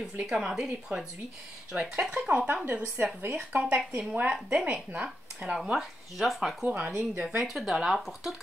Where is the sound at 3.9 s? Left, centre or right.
Right.